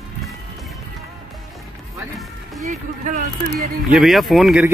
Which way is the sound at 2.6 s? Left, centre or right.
Right.